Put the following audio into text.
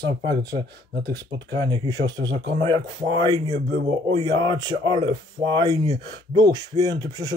Sam fakt, że na tych spotkaniach i siostry zakonna, jak fajnie było, o jacie, ale fajnie, Duch Święty przyszedł.